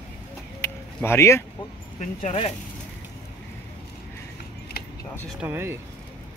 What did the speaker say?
भारी है, पंचर है, क्या सिस्टम है ये?